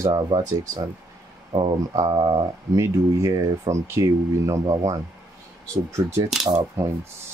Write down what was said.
Our vertex, and our middle here from K will be number 1. So project our points.